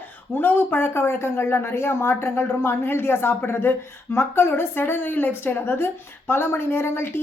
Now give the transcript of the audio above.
உணவு பழக்க வழக்கங்களில் நிறையா மாற்றங்கள், ரொம்ப அன்ஹெல்தியாக சாப்பிட்றது, மக்களோட sedentary life style, அதாவது பல மணி நேரங்கள்.